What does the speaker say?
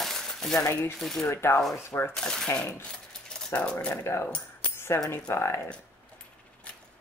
And then I usually do a dollar's worth of change. So we're going to go 75.